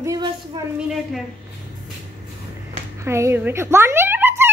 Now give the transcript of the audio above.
अभी बस 1 मिनट है। हाय, 1 मिनट बचा।